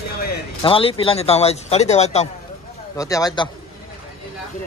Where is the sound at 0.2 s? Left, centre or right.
Centre.